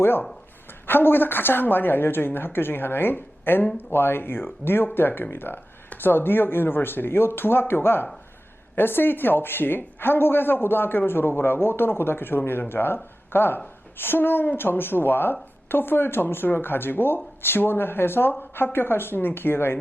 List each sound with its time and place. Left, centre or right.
0.7 s speech: left